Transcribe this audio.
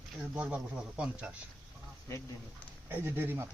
এই 10-12 বছর আছে 50। এই যে ডেরি মাথা।